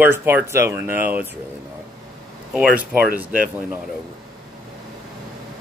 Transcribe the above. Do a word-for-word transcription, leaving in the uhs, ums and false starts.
Worst part's over. No, it's really not. The worst part is definitely not over.